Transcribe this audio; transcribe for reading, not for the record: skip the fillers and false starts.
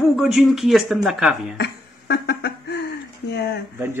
Pół godzinki jestem na kawie. Nie. Będzie.